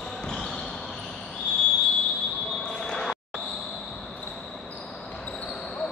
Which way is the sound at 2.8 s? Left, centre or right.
Centre.